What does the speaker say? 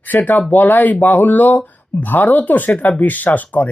সেটা বলাই বাহুল্য, ভারতও সেটা বিশ্বাস করে।